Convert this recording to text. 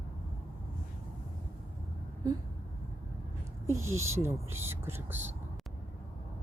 Hı? İyisin oğlu kırıksın.